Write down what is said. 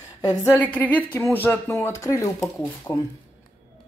Взяли креветки, мы уже одну открыли упаковку.